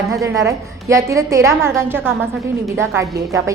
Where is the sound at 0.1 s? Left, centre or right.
Centre.